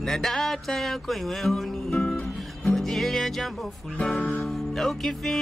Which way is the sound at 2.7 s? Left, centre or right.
Centre.